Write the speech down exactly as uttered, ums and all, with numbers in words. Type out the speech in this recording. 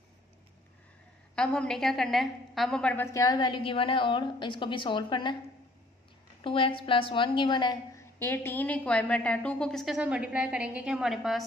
अब हमने क्या करना है अब हमारे पास क्या वैल्यू गिवन है और इसको भी सॉल्व करना है two x plus one given है एटीन रिक्वायरमेंट है टू को किसके साथ मल्टीप्लाई करेंगे कि हमारे पास।